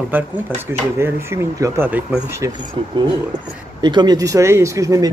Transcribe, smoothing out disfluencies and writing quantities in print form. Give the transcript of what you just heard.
Le balcon parce que je vais aller fumer une clope avec ma chérie Coco. Et comme il y a du soleil, est-ce que je mets mes